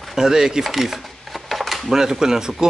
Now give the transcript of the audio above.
هذايا كيف كيف بنات كلنا نفكوه.